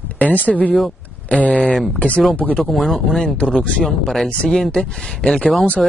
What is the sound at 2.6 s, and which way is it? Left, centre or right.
Speech, centre.